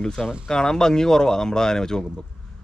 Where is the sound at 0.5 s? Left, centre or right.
Left.